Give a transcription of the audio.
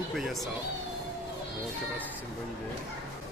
Et il y a ça. Bon, je sais pas si c'est une bonne idée.